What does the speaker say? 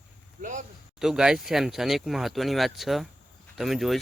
તો guys, Samsung એક મહત્વની વાત છે, તમે જોઈ.